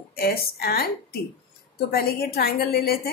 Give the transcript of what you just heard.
S and T. तो पहले ये ट्राइंगल ले लेते हैं।